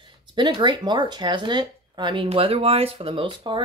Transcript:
It's been a great March, hasn't it? I mean, weather-wise, for the most part.